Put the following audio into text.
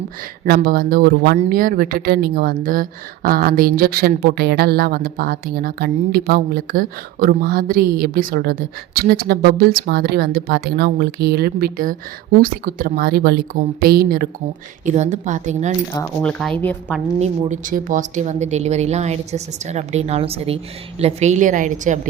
நம்ம வந்து ஒரு 1 இயர் விட்டுட்டு நீங்கள் வந்து அந்த இன்ஜெக்ஷன் போட்ட இடம்லாம் வந்து பார்த்தீங்கன்னா கண்டிப்பாக உங்களுக்கு ஒரு மாதிரி எப்படி சொல்கிறது, சின்ன சின்ன பபுள்ஸ் மாதிரி வந்து பார்த்திங்கன்னா உங்களுக்கு எழும்பிட்டு ஊசி குத்துற மாதிரி வலிக்கும், பெயின் இருக்கும். இது வந்து பார்த்திங்கன்னா உங்களுக்கு ஐவிஎஃப் பண்ணி முடித்து பாசிட்டிவ் வந்து டெலிவரிலாம் ஆகிடுச்சு சிஸ்டர் அப்படின்னாலும் சரி, இல்லை ஃபெயிலியர் ஆகிடுச்சு.